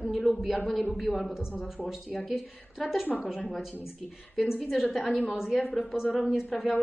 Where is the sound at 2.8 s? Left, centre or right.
Centre.